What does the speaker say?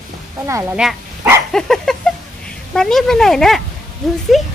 ไปไหนแล้วเนี่ย บันนี่ไปไหนเนี่ย ดูสิ